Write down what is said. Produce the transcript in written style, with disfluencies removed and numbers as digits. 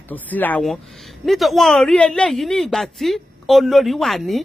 Yàtọ̀ síra wọn, nítorí wọn ò rí eléyìí ní ìgbà tí olórí wà ní.